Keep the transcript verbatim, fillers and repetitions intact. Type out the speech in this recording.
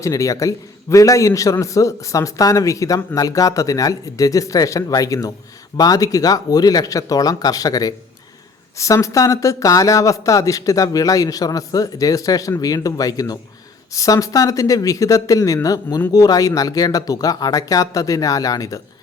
ഇടിയാക്കൽ. വിള ഇൻഷുറൻസ് സംസ്ഥാന വിഹിതം നൽകാത്തതിനാൽ രജിസ്ട്രേഷൻ വൈകുന്നു. ബാധിക്കുക ഒരു ലക്ഷത്തോളം കർഷകരെ. സംസ്ഥാനത്ത് കാലാവസ്ഥ അധിഷ്ഠിത വിള ഇൻഷുറൻസ് രജിസ്ട്രേഷൻ വീണ്ടും വൈകുന്നു. സംസ്ഥാനത്തിന്റെ വിഹിതത്തിൽ നിന്ന് മുൻകൂറായി നൽകേണ്ട തുക അടയ്ക്കാത്തതിനാലാണിത്.